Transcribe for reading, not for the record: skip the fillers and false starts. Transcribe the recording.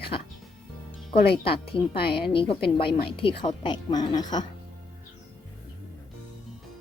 ค่ะ ก็เลยตัดทิ้งไป อันนี้ก็เป็นใบใหม่ที่เขาแตกมานะคะ